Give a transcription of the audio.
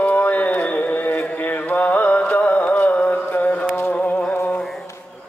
एक वादा करो।